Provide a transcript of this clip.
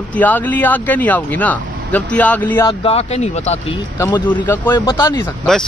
अगली आगे नहीं आओगी ना, जब ती अगली आग आके नहीं बताती तो मजदूरी का कोई बता नहीं सकता। बस।